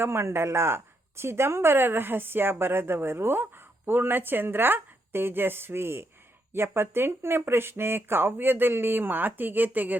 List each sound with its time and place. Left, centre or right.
0.0 s a woman's voice: right